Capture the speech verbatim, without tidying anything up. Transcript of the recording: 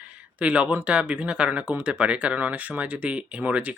তো এই লবণটা বিভিন্ন কারণে কমতে পারে, কারণ অনেক সময় যদি হেমোরেজিক।